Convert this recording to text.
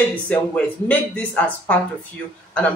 The same words. Make this as part of you, and I'm